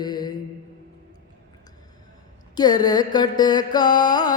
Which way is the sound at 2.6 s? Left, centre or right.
Centre.